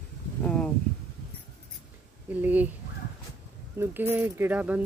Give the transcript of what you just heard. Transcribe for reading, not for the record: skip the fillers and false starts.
ಇಲ್ಲಿ ನುಗ್ಗೆ ಗಿಡ ಬಂದು.